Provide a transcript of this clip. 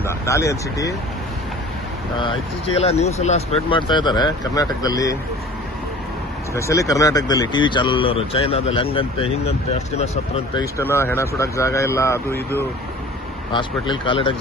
ಡಾಲಿಯನ್ city. ಇತ್ತೀಚೆಗೆಲ್ಲ news ಎಲ್ಲ spread ಮಾಡ್ತಾ ಇದ್ದಾರೆ ಕರ್ನಾಟಕದಲ್ಲಿ, ಸ್ಪೆಷಲಿ ಕರ್ನಾಟಕದಲ್ಲಿ ಟಿವಿ ಚಾನೆಲ್ನವರು. ಚೈನಾದಲ್ಲಿ ಹಂಗಂತೆ ಹಿಂಗಂತೆ, ಅಷ್ಟು ಜನ ಸತ್ರಂತೆ, ಇಷ್ಟು ಜನ ಹೆಣ ಸುಡಕ್ ಜಾಗ ಇಲ್ಲ, ಅದು ಇದು, ಹಾಸ್ಪಿಟ್ಲಲ್ಲಿ ಕಾಲಿಡಕ್.